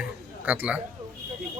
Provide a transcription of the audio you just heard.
কাতলা।